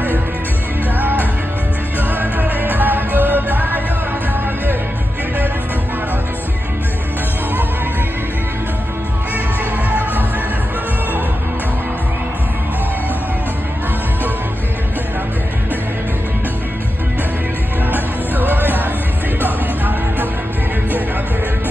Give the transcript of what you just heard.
En mi vida, si yo no le hago daño a nadie, ¿quién eres tú para decirme cómo vivir? Y si eres tú. Lo que piensen hablar de mí, mi vida, yo soy así, sin dominar lo que piensen hablar.